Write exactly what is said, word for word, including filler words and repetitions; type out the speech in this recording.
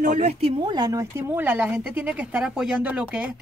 No lo estimula, no estimula. La gente tiene que estar apoyando lo que es.